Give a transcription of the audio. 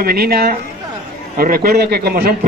Femenina, os recuerdo que como son